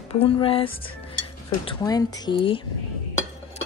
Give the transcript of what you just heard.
Spoon rest for 20.